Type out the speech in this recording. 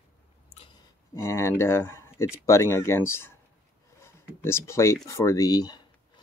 And it's butting against this plate for the